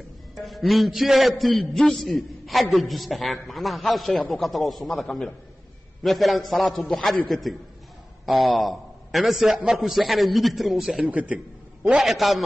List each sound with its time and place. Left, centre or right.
0.4 s a man's voice: centre
11.1 s a man's voice: centre
12.0 s a man's voice: centre